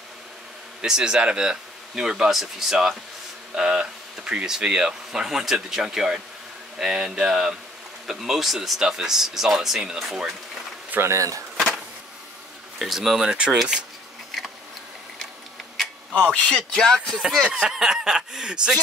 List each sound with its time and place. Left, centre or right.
0.8 s speech: centre
10.9 s speech: right
12.7 s speech: centre
16.3 s speech: centre
17.4 s speech: centre